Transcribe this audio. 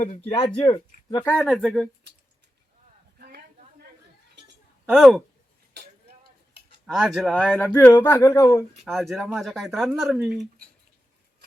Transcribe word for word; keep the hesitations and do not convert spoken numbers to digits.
मदत केली. आजी, तुला काय नाही जग? हो, आजीला आयला बिळ भागल का हो? आजीला माझ्या काय तर आणणार मी.